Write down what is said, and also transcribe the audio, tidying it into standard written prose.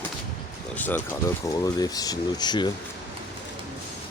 Arkadaşlar kara kovalı hepsi şimdi uçuyor.